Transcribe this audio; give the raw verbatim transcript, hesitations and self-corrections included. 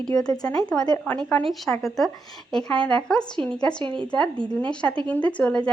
ভিডিওতে জানাই তোমাদের অনেক অনেক স্বাগত। এখানে দেখো শ্রীনিকা শ্রীনিজা দিদুনের সাথে কিন্তু চলে যায়।